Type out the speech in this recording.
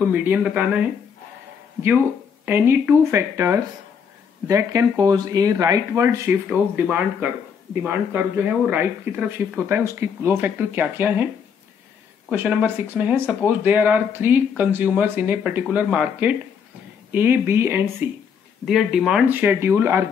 Median बताना है। Give any two factors that can cause a rightward shift of demand curve. Demand curve जो है वो right की तरफ शिफ्ट होता है, उसकी दो फैक्टर क्या क्या है। क्वेश्चन नंबर 6 में है, suppose there are three consumers in a particular market A, B and C. Their demand schedule are